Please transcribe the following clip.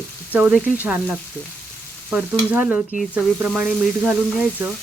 चव देखील छान लागते. परतून झालं की चवीप्रमाणे मीठ घालून घ्यायचं.